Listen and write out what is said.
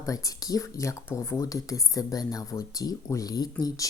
Батьків, як поводити себе на воді у літній час.